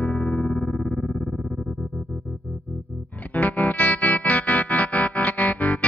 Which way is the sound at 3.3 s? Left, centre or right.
Left.